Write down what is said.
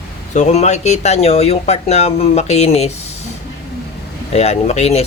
So kung makikita nyo, yung part na makinis, ayan, yung makinis.